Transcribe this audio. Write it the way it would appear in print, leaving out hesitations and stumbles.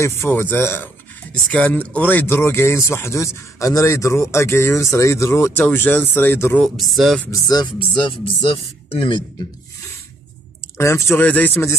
Iffuɣ-d, is kan ur a iḍrru agayyu-ns waḥdut, han ra iḍrru agayyu-ns, ra iḍrru tawja-ns, ra iḍrru bzzaf, bzzaf, bzzaf, bzzaf n middn. Ra nftu ɣilad aytma d.